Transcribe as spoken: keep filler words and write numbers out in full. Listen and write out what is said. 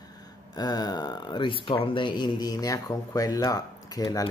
eh, risponde in linea con quella che è la